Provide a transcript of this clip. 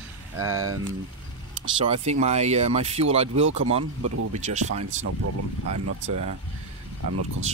So I think my fuel light will come on, but it will be just fine. It's no problem. I'm not concerned.